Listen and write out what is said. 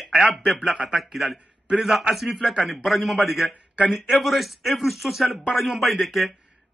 A y'a bɛɛ bila ka taa Kidali. Président Assimi filɛ ka nin baara ɲumanba de kɛ, ka nin œuvre sociale baara ɲumanba in de kɛ.